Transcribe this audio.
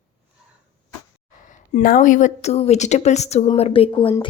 ನಾವು ಇವತ್ತು ವೆಜಿಟೇಬಲ್ಸ್ ತೊಗೊಂಬರ್ಬೇಕು ಅಂತ.